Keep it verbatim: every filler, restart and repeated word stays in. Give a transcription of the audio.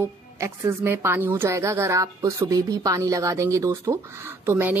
Access में पानी हो जाएगा अगर आप सुबह भी पानी लगा देंगे दोस्तों। तो मैंने।